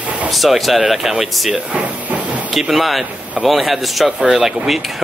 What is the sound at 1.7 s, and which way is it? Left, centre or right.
Speech, right.